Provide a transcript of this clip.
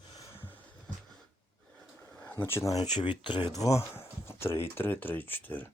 Починаючи від 3,2, 3,3, 3,4.